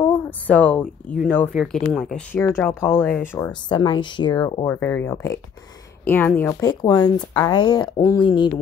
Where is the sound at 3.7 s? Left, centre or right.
Centre.